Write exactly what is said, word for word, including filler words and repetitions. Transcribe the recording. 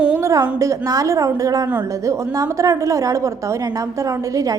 മൂന്ന് റൗണ്ട്, നാല് റൗണ്ടുകളാണുള്ളത്. ഒന്നാമത്തെ റൗണ്ടിൽ ഒരാൾ പുറത്താവും, രണ്ടാമത്തെ റൗണ്ടിൽ.